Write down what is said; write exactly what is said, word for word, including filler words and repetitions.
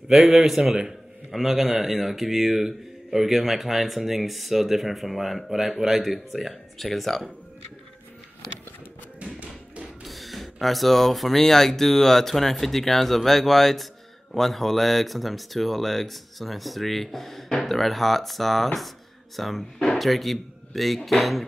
Very, very similar. I'm not gonna, you know, give you or give my clients something so different from what I'm, what I, what I do. So yeah, check this out. All right, so for me, I do uh, two hundred fifty grams of egg whites, one whole egg, sometimes two whole eggs, sometimes three, the red hot sauce, some turkey bacon.